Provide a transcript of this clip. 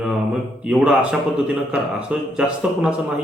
मग एवढं अशा पद्धतीनं करा, असं जास्त कुणाचं नाही.